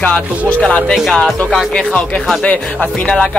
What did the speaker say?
Tú busca la teca, toca queja o quéjate. Al final acaba.